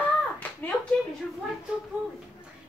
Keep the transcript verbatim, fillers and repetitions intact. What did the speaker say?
Mais ok, mais je vois le topo.